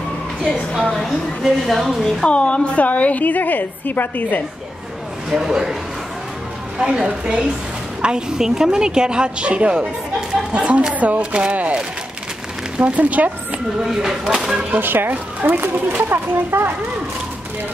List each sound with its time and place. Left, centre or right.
0.7 s a woman's voice: centre
1.4 s speech: centre
2.2 s a woman's voice: left
5.3 s a woman's voice: centre
6.8 s a woman's voice: centre; by 13.3 s right
13.9 s a woman's voice: centre
14.8 s speech: right